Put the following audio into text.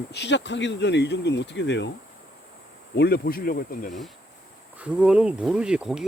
시작하기도 전에 이 정도면 어떻게 돼요? 원래 보시려고 했던 데는? 그거는 모르지. 거기.